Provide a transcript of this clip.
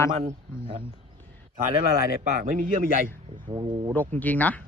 มัน อืม ทานแล้วละลายในปากไม่มีเยื่อมีใย โอ้โหดกจริงๆนะ